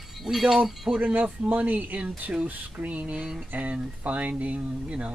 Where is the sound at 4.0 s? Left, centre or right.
Right.